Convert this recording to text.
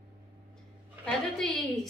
Wat het jy?